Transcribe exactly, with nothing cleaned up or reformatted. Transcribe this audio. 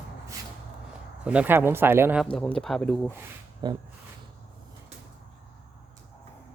ส่วนด้านข้างผมใส่แล้วนะครับ เดี๋ยวผมจะพาไปดูนะครับ